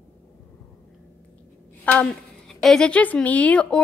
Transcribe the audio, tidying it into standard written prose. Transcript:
Is it just me, or